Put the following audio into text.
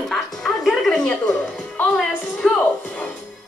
Agar krimnya turun. Oles, go!